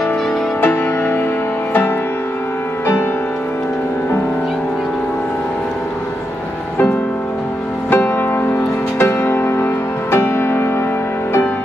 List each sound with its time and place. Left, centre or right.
0.6 s music: left
7.9 s music: left